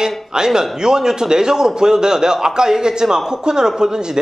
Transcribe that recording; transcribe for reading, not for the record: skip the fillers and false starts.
아니면 U1, U2 내적으로 구해도 돼요. 내가 아까 얘기했지만 코크너를 풀든지.